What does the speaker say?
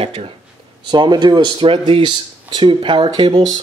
So all I'm going to do is thread these two power cables.